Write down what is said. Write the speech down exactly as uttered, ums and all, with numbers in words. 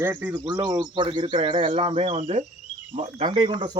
கேட்டு இதுக்குள்ளே உட்பட இருக்கிற இடம் எல்லாமே வந்து கங்கை கொண்ட.